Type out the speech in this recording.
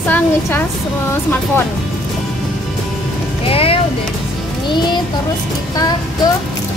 Ngecas smartphone. Oke, udah di sini. Terus kita ke